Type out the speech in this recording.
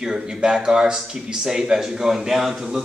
Your back arch, keep you safe as you're going down to look.